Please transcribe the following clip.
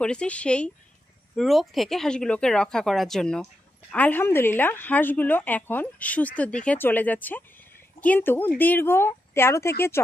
করেছি সেই রোগ থেকে হাঁসগুলোকে রক্ষা করার জন্য। আলহামদুলিল্লাহ হাঁসগুলো এখন সুস্থ দিকে চলে যাচ্ছে, কিন্তু দীর্ঘ 13 থেকে